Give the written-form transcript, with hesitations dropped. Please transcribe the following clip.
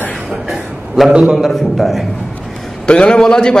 लड्डू तो अंदर फूटा है। तो इन्होंने बोला जी।